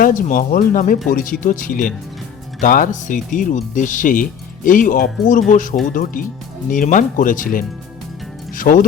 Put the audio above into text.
মহল নামে পরিচিত ছিলেন। তার স্মৃতির উদ্দেশ্যে এই অপূর্ব সৌধটি নির্মাণ করেছিলেন। সৌধ।